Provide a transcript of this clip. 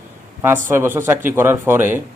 5-6 বছর চাকরি করার পরে।